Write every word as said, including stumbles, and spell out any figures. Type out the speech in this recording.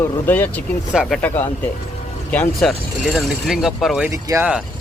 ಹೃದಯ ಚಿಕಿತ್ಸಾ ಘಟಕ ಅಂತೆ, ಕ್ಯಾನ್ಸರ್. ಇಲ್ಲಿದೆ ನಿಜಲಿಂಗಪ್ಪರ ವೈದ್ಯಕೀಯ.